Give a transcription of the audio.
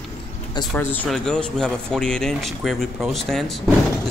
As far as this trailer goes, we have a 48-inch Gravely Pro stance.